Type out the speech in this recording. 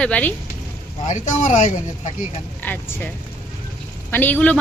বাড়ি? বাড়ি তো আমার রায়গঞ্জে, থাকি এখানে। আচ্ছা, মানে এগুলো।